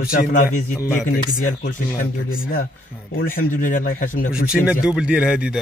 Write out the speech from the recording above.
شاف la visite technique ديال كلشي، الحمد لله والحمد لله، الله يحشمنا كلشي. جبتي لنا ال double ديال هذه.